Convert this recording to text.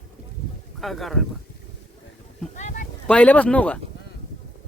काय करायला? पहिल्यापासून नव्ह का?